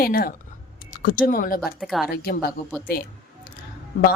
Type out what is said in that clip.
అయినా కుటుంబంలో భర్తకి ఆరోగ్యం బాగోపోతే.